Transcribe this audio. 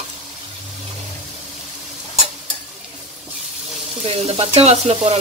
இப்போ இந்த பச்சை வாசனை போகிற